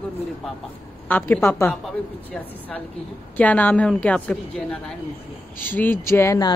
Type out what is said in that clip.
और मेरे पापा। आपके पापा? पापा भी 85 साल के हैं। क्या नाम है उनके आपके? श्री जय नारायण मुखिया। श्री जय।